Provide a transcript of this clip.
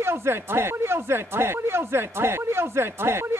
What else that 10? What else that 10? What else that 10? What else that 10?